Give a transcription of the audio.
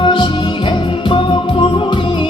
것이 행복뿐이야.